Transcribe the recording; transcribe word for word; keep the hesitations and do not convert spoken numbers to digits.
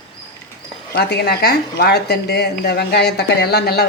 பார்த்தீங்கன்னாக்கா வாழைத்தண்டு, இந்த வெங்காயம், தக்காளி எல்லாம் நல்லா.